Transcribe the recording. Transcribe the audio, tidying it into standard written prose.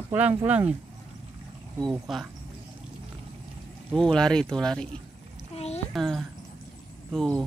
Pulang, pulang. Tuh, Kak. Tuh lari, tuh lari. Nah, tuh.